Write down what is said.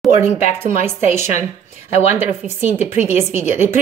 Boarding back to my station. I wonder if you've seen the previous video. The